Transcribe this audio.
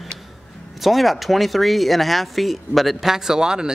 It's only about 23 and a half feet, but it packs a lot and